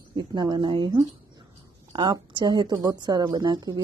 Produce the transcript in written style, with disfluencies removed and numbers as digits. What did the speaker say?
इतना बनाई हूँ। आप चाहे तो बहुत सारा बना के भी।